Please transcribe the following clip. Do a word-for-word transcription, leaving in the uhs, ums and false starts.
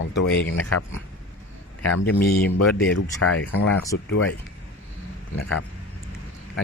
ของตัวเองนะครับ แถมจะมี birthday ลูกชายข้างล่างสุดด้วย นะครับ